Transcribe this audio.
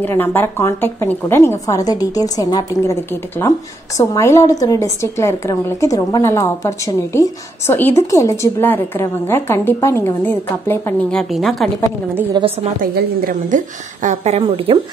நம்பரை காண்டாக்ட் பண்ணி கூட நீங்கள் ஃபர்தர் டீட்டெயில்ஸ் என்ன அப்படிங்கிறத கேட்டுக்கலாம். ஸோ மயிலாடுதுறை டிஸ்ட்ரிக்டில் இருக்கிறவங்களுக்கு இது ரொம்ப நல்ல ஆப்பர்ச்சுனிட்டி. ஸோ இதுக்கு எலிஜிபிளாக இருக்கிறவங்க கண்டிப்பாக நீங்கள் வந்து இதுக்கு அப்ளை பண்ணீங்க அப்படின்னா கண்டிப்பாக நீங்கள் வந்து இலவசமாக தையல் இயந்திரம் வந்து பெற முடியும்.